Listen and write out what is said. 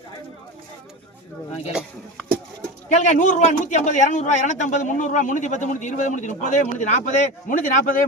கேளுங்க. கேளுங்க. 100 ரூபா, 150, 200 ரூபா, 250, 300 ரூபா, 310, 320, 330, 340, 340.